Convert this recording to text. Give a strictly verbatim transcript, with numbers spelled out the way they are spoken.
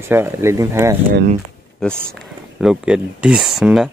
Leading thaka and just look at this na.